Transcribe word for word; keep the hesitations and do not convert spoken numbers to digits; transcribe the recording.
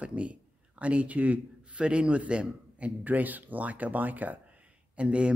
at me. I need to fit in with them and dress like a biker. And their